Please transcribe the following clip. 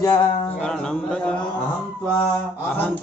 శరణం వ్రజ. అహం త్వా. అహం.